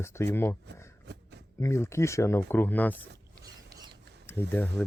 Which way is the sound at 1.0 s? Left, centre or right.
Right.